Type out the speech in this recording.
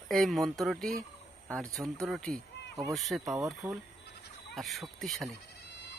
এই মন্ত্রটি আর যন্ত্রটি অবশ্যই পাওয়ারফুল আর শক্তিশালী।